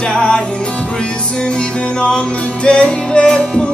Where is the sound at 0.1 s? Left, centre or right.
Centre.